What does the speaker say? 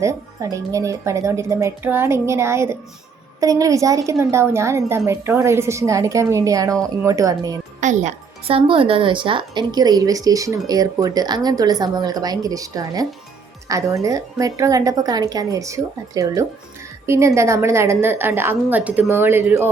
പണ്ട് ഇങ്ങനെ പണിതുകൊണ്ടിരുന്ന മെട്രോ ആണ് ഇങ്ങനെ ആയത്. അപ്പോൾ നിങ്ങൾ വിചാരിക്കുന്നുണ്ടാവും ഞാൻ എന്താ metro railway station കാണിക്കാൻ വേണ്ടിയാണോ ഇങ്ങോട്ട് വന്നതെന്ന്. അല്ല, സംഭവം എന്താണെന്ന് വെച്ചാൽ എനിക്ക് റെയിൽവേ സ്റ്റേഷനും എയർപോർട്ട് അങ്ങനത്തുള്ള സംഭവങ്ങളൊക്കെ ഭയങ്കര ഇഷ്ടമാണ്. അതുകൊണ്ട് മെട്രോ കണ്ടപ്പോൾ കാണിക്കാമെന്ന് വിചാരിച്ചു, അത്രയേ ഉള്ളൂ. പിന്നെന്താ, നമ്മൾ നടന്ന് അങ്ങറ്റത്ത് മുകളിലൊരു.